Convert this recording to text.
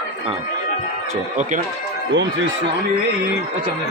చూడండి, ఓకేనా? ఓం శ్రీ స్వామి.